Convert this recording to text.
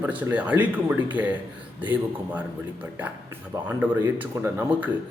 பிரச்சனையை அழிக்கும்படிக்க தேவகுமாரன் வெளிப்பட்டார். அப்போ ஆண்டவரை ஏற்றுக்கொண்ட நமக்கு